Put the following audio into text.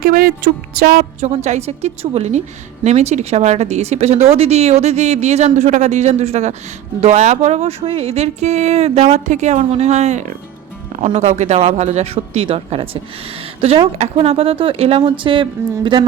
একেবারে চুপচাপ যখন চাইছে কিচ্ছু বলিনি, নেমেছি, রিক্সা ভাড়াটা দিয়েছি। পেছন ও দিদি ও দিদি দিয়ে যান 200 টাকা, দিয়ে যান 200 টাকা। দয়া পরবশ হয়ে এদেরকে দেওয়ার থেকে আমার মনে হয় অন্য কাউকে দেওয়া ভালো, যার সত্যিই দরকার আছে। তো যাই হোক, এখন আপাতত এলাম হচ্ছে বিধান।